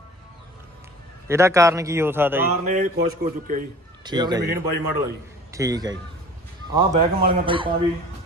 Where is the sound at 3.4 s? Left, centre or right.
Right.